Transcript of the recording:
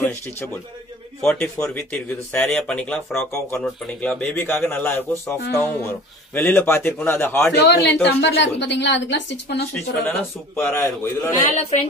Stitchable 44 with இருக்குது. சாரியா பண்ணிக்கலாம், ஃப்ராக்காவும் convert பண்ணிக்கலாம். பேபிக்காக நல்லா இருக்கும், சாஃப்டாவும் வரும். வெளியில பாத்திருக்கணும் அது heart. Floor length umbrella இருக்கு பாத்தீங்களா, அதுக்கெல்லாம் ஸ்டிச் பண்ணா ஸ்டிச் பண்ணா சூப்பரா இருக்கும். இதுல மேல ஃப்ரண்ட்.